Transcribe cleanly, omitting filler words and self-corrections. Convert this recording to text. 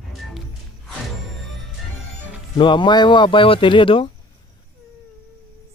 నువ్వు అమ్మాయివో అబ్బాయివో తెలియదు.